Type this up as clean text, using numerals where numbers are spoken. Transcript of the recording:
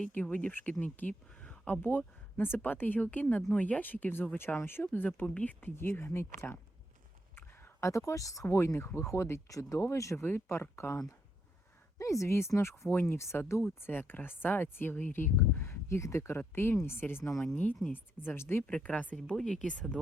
Деяких видів шкідників, або насипати гілки на дно ящиків з овочами, щоб запобігти їх гниття. А також з хвойних виходить чудовий живий паркан. Ну і, звісно ж, хвойні в саду – це краса цілий рік. Їх декоративність, різноманітність завжди прикрасить будь-який садок.